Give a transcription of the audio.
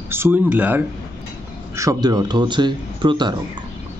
সুইন্ডলার শব্দের অর্থ হচ্ছে প্রতারক।